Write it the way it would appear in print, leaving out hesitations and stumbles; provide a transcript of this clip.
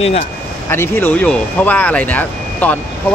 นึงอ่ะ อันนี้พี่รู้อยู่ เพราะว่าอะไรนะ ตอนเพราะ